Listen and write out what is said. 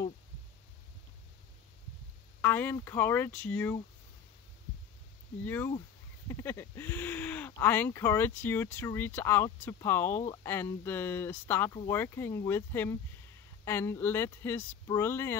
I encourage you I encourage you to reach out to Paul and start working with him and let his brilliant